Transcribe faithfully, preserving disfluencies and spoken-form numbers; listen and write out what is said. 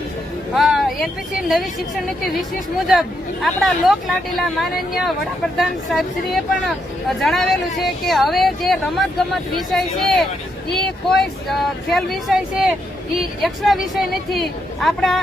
એનપીસી નવી શિક્ષણ નીતિ વીસ વીસ મુજબ આપણા લોક લાડીલા માનનીય વડાપ્રધાન સાહેબશ્રીએ પણ જણાવેલું છે કે હવે જે રમત ગમત વિષય છે એ કોઈ અ, ખેલ વિષય છે, એ એક્સ્ટ્રા વિષય નથી. આપણા.